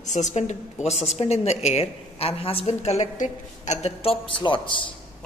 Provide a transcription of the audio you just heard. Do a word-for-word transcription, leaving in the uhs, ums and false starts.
Suspended was suspended in the air and has been collected at the top slots.